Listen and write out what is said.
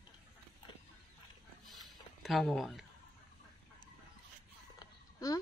थांब.